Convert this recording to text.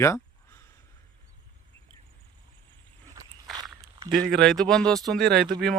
దీనికి రైతు బంధు వస్తుంది, రైతు బీమా.